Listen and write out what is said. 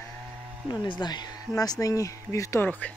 Ну, не знаю. У нас нині вівторок.